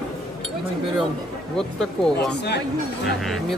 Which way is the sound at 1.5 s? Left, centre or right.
Centre.